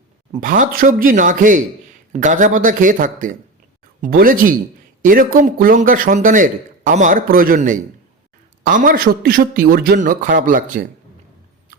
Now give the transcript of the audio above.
ভাত সবজি না খেয়ে গাঁজা পাতা খেয়ে থাকতে। বলেছি, এরকম কুলঙ্গার সন্তানের আমার প্রয়োজন নেই। আমার সত্যি সত্যি ওর জন্য খারাপ লাগছে।